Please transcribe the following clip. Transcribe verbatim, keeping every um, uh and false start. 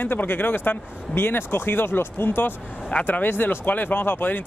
Porque creo que están bien escogidos los puntos a través de los cuales vamos a poder.